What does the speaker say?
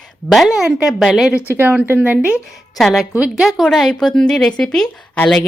భలే అంటే భలే రుచిగా ఉంటుందండి. చాలా క్విక్గా కూడా అయిపోతుంది రెసిపీ. అలాగే.